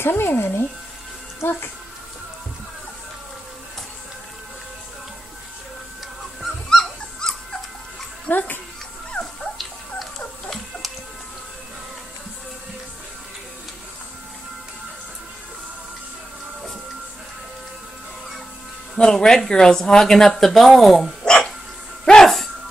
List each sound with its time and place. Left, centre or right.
0.0 s speech: left
1.4 s speech: left
6.4 s dog: centre
8.3 s a child's voice: left
18.9 s speech: centre
21.2 s dog: centre
22.0 s music: centre